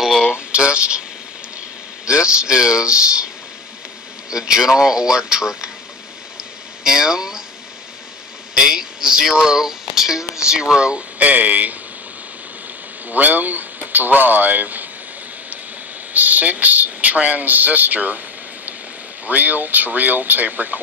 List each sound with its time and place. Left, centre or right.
0.0 s a sound: centre
0.3 s speech: centre
2.0 s speech: centre
4.3 s speech: centre
6.3 s a sound: centre
8.5 s speech: centre
13.1 s speech: right
16.1 s speech: right
19.2 s speech: right